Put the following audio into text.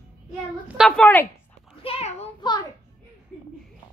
Yeah, it looks Stop farting! Okay, I won't fart.